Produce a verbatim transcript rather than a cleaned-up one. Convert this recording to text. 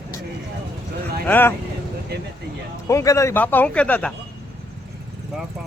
હા, શું કહેતા હતા બાપા? શું કહેતા હતા? બાપા.